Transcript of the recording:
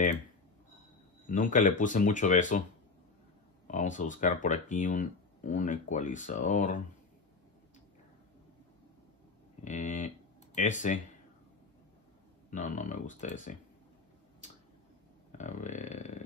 Nunca le puse mucho de eso. Vamos a buscar por aquí un ecualizador. S. No, no me gusta ese. A ver.